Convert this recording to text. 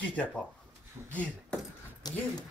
Get that paw. Get it. Get it.